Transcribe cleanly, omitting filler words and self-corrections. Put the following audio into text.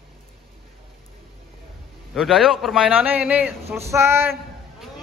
Ya udah yuk, permainannya ini selesai.